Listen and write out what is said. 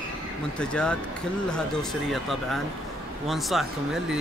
منتجات كلها دوسرية طبعا، وانصحكم يلي.